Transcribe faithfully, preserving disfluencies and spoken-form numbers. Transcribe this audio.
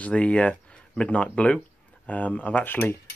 The uh, Midnight Blue. Um, I've actually